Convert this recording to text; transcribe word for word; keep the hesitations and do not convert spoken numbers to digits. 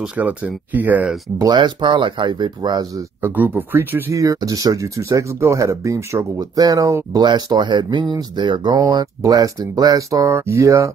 Skeleton, he has blast power, like how he vaporizes a group of creatures here. I just showed you two seconds ago, had a beam struggle with Thanos. Blastaar had minions, they are gone. Blasting Blastaar, yeah.